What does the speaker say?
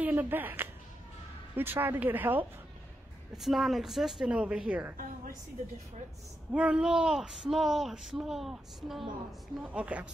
In the back. We tried to get help. It's non-existent over here. Oh, I see the difference. We're lost, lost, lost, lost, lost. Okay.